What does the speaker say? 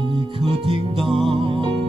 你可听到？